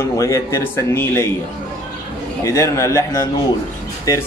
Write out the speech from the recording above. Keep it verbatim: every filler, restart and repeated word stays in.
وهي الترسة النيلية. قدرنا اللي إحنا نقول ترسة.